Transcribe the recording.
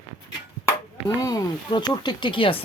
প্রচুর টিকটিকি আছে।